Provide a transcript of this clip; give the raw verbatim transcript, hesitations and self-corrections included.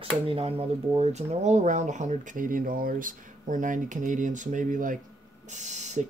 seventy-nine motherboards, and they're all around a hundred Canadian dollars or ninety Canadian, so maybe like six.